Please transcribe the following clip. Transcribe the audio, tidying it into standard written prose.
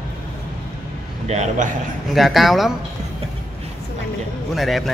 Con gà đó ba. Con gà cao lắm. Của này đẹp nè.